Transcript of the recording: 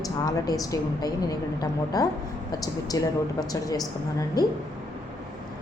చాలా టేస్టీగా ఉంటాయి. నేను ఇక్కడ టమోటా పచ్చిమిర్చిల రోటి పచ్చడి చేసుకున్నానండి.